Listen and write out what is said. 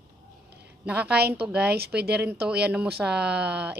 Nakakain to guys. Pwede rin to i-ano mo sa